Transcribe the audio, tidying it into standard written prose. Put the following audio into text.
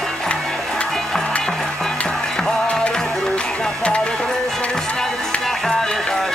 Hare Krishna, Hare Krishna, Krishna Krishna, Hare Hare.